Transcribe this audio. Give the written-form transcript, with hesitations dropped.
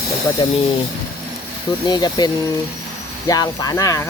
มันก็จะมี ชุดนี้จะเป็น ยางฝาหน้าครับ